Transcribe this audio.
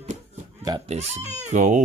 Got this gold.